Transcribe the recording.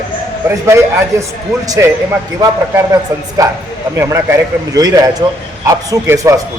પરેશભાઈ, આ જે સ્કૂલ છે એમાં કેવા પ્રકારના સંસ્કાર, તમે હમણાં કાર્યક્રમ જોઈ રહ્યા છો, આપ શું કહેશો આ સ્કૂલ?